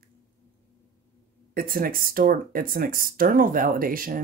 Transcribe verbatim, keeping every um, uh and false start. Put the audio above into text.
It's an extort, it's an external validation.